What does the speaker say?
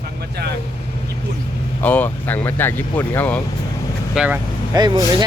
สั่งมาจากญี่ปุ่น โอ้สั่งมาจากญี่ปุ่นครับผม ใช่ไหมเฮ้ยมือไม่ใช่